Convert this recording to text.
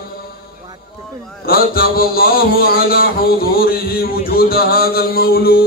رتب الله على حضوره وجود هذا المولود.